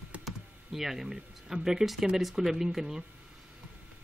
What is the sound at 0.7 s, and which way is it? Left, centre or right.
Speech, centre.